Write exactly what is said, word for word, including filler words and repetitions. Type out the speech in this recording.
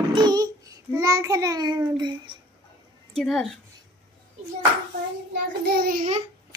रख रहे हैं उधर। किधर? यहाँ पर रख दे रहे हैं।